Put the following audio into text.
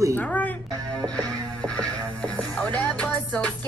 All right. Oh, that boy so.